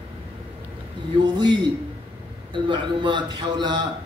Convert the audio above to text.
يضيء المعلومات حولها.